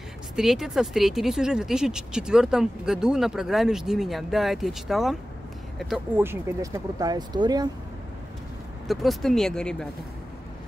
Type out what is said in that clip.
Встретиться встретились уже в 2004 году на программе «Жди меня». Да, это я читала. Это очень, конечно, крутая история. Это просто мега, ребята.